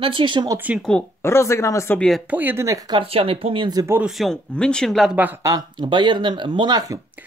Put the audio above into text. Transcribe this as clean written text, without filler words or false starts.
Na dzisiejszym odcinku rozegramy sobie pojedynek karciany pomiędzy Borussią Mönchengladbach a Bayernem Monachium.